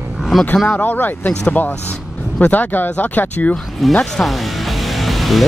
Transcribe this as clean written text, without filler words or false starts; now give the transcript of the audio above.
I'm gonna come out all right, thanks to Boss. With that, guys, I'll catch you next time.